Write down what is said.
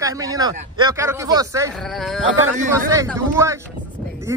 As meninas, eu quero que vocês duas.